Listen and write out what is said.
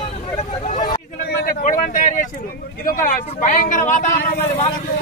మధ్య గొడవను తయారు చేసిండ్రు. ఇది ఒక ఇప్పుడు భయంకర వాతావరణం ఉన్నది.